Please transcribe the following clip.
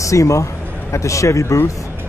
SEMA at the Chevy booth.